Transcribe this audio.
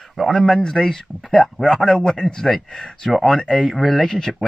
We're on a Wednesday. We're on a Wednesday. So we're on a relationship.